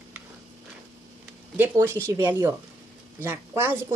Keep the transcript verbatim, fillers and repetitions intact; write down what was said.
Depois que estiver ali, ó, já quase